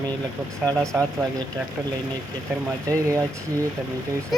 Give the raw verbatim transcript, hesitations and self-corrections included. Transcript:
અમે લગભગ સાડા સાત વાગે ટ્રેક્ટર લઈને ખેતરમાં જઈ રહ્યા છીએ. તમે જોઈ શકો.